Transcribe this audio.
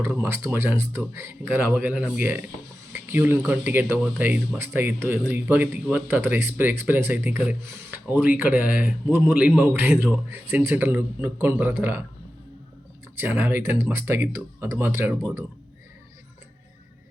ಮಸ್ತ್ ಮಜಾ ಅನಿಸ್ತು. ಯಾಕಂದ್ರೆ ಅವಾಗೆಲ್ಲ ನಮಗೆ ಕ್ಯೂಲಿ ನಿಂತ್ಕೊಂಡು ಟಿಕೆಟ್ ತೊಗೋತಾ ಇದು ಮಸ್ತಾಗಿತ್ತು. ಅಂದರೆ ಇವತ್ತು ಆ ಥರ ಎಕ್ಸ್ಪೀರಿಯೆನ್ಸ್ ಐತೆ. ಯಾಕಂದರೆ ಅವರು ಈ ಕಡೆ ಮೂರು ಮೂರು ಲೈನ್ ಮಾಡಿಬಿಟ್ಟಿದ್ರು, ಸೆಂಟ್ರಲ್ಲಿ ನುಗ್ಕೊಂಡು ಬರೋ ಥರ. ಚೆನ್ನಾಗೈತೆ ಅಂತ ಮಸ್ತಾಗಿತ್ತು, ಅದು ಮಾತ್ರ ಹೇಳ್ಬೋದು.